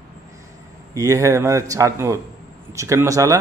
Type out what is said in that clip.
ये है हमारा चाट चिकन मसाला।